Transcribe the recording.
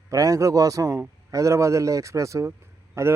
ప్రయాణికుల కోసం హైదరాబాద్ వెళ్ళే ఎక్స్ప్రెస్. అదే.